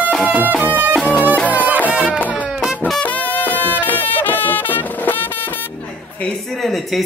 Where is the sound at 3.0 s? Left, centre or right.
Left.